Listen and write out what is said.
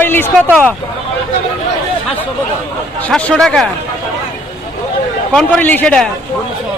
ইলিশ কত? 700 টাকা। কোন করে ইলিশ এটা?